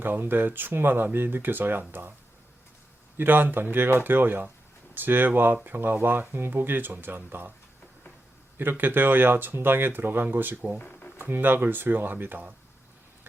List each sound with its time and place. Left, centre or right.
0.0 s speech: right
3.2 s speech: right
8.8 s speech: right